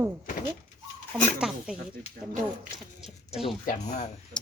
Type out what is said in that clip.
พอมันกัดไปกระดูกชัด กระดูกแจ่มมากเลย